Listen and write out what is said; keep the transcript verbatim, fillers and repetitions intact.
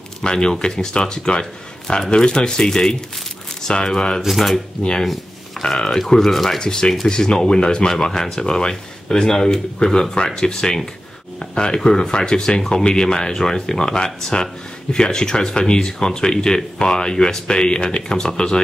Manual getting started guide. Uh, there is no C D, so uh, there's no you know uh, equivalent of ActiveSync. This is not a Windows Mobile handset, by the way, but there's no equivalent for ActiveSync, uh, equivalent for ActiveSync or Media Manager or anything like that. Uh, if you actually transfer music onto it, you do it via U S B, and it comes up as a